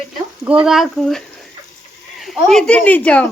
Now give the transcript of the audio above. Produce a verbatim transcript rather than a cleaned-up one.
గోగాకు. ఇది నిజం.